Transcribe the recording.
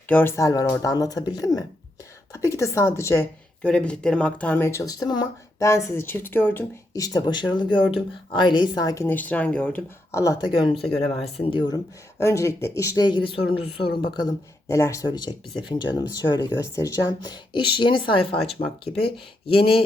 Görsel var orada, anlatabildim mi? Tabii ki de sadece görebildiklerimi aktarmaya çalıştım ama ben sizi çift gördüm, işte başarılı gördüm, aileyi sakinleştiren gördüm. Allah da gönlünüze göre versin diyorum. Öncelikle işle ilgili sorunuzu sorun bakalım. Neler söyleyecek bize fincanımız, şöyle göstereceğim. İş yeni sayfa açmak gibi, yeni